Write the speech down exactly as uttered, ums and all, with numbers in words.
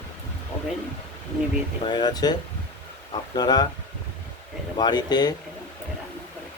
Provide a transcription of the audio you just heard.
Oven নিভিয়ে দিলাম। হয়ে গেছে। আপনারা বাড়িতে এরকম করে রান্না করে।